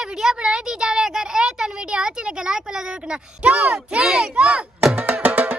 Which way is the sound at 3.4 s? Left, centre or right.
Right.